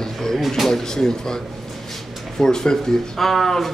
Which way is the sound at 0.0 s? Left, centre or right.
Centre.